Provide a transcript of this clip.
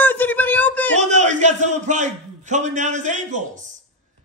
Is anybody open? Well, no, he's got someone probably coming down his ankles.